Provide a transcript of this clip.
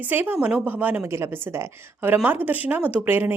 ಸೇವಾ ಮನೋಭಾವ ನಮಗೆ ಲಭಿಸಿದೆ. ಅವರ ಮಾರ್ಗದರ್ಶನ ಮತ್ತು ಪ್ರೇರಣೆ.